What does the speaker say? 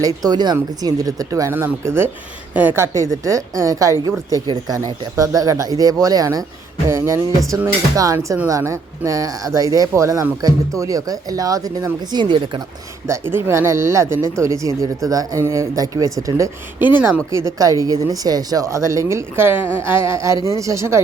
ഈ തൊലി നമുക്ക് ചീന്തിയെടുത്തിട്ട് വേണം നമുക്കിത് കട്ട് ചെയ്തിട്ട് കഴുകി വൃത്തിയാക്കി എടുക്കാനായിട്ട്. അപ്പോൾ അത് കണ്ട ഇതേപോലെയാണ് ഞാൻ ജസ്റ്റ് ഒന്ന് നിങ്ങൾക്ക് കാണിച്ചു തന്നതാണ്. അതാ ഇതേപോലെ നമുക്ക് അതിന്റെ തൊലിയൊക്കെ എല്ലാത്തിന്റെയും നമുക്ക് ചീന്തിയെടുക്കണം. ഇത് ഞാൻ എല്ലാത്തിന്റെയും തൊലി ചീന്തിയെടുത്ത് ഇതാക്കി വെച്ചിട്ടുണ്ട്. ഇനി നമുക്ക് ഇത് കഴുകിയതിന് ശേഷമോ അതല്ലെങ്കിൽ അരിഞ്ഞതിന് ശേഷം.